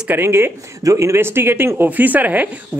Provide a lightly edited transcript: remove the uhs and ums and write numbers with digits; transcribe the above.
करेंगे, जो investigating officer है।